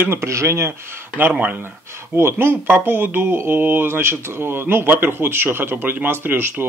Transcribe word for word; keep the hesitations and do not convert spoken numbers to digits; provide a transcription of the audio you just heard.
Напряжение нормальное. Вот. Ну, по поводу, значит, ну, во-первых, вот еще я хотел продемонстрировать, что